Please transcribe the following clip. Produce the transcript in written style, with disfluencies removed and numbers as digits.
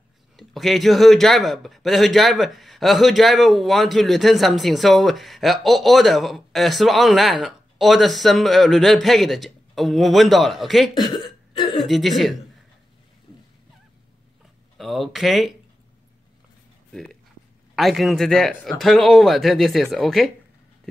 Okay, to her driver, but her driver want to return something, so order through online, order some red package, $1. Okay, this is okay. I can turn over. Turn this is okay.